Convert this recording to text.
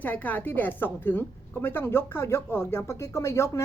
ชายคาที่แดดส่องถึง ก็ไม่ต้องยกเข้ายกออกอย่างป้ากิ๊กก็ไม่ยกนะ